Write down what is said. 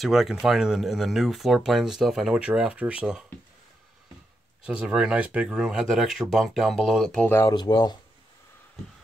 See what I can find in the new floor plans and stuff. I know what you're after, so this is a very nice big room. Had that extra bunk down below that pulled out as well.